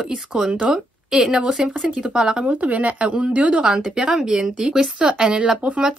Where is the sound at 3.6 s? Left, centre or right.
Right.